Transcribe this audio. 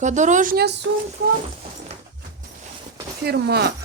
Дорожня сумка. Фірма.